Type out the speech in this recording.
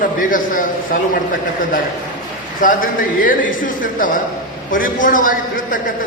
ಬೇಗ solve ಮಾಡ್ತಕ್ಕಂಥದ್ದಾಗುತ್ತೆ. So ಆದ್ದರಿಂದ ಏನು ಇಶ್ಯೂಸ್ ಇರ್ತಾವ, ಪರಿಪೂರ್ಣವಾಗಿ ತಿಳಿತಕ್ಕಂಥ.